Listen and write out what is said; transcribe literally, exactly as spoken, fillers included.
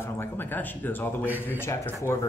And I'm like, oh my gosh, she goes all the way through chapter four,